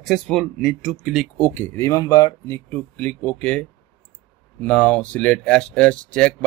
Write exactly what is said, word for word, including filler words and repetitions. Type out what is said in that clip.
Successful, need to click OK. Remember, need to click OK. Now select S S check.